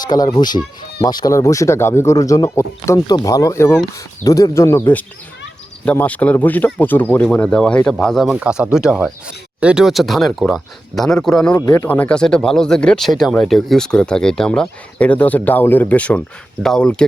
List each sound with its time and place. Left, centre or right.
0.0 s speech: centre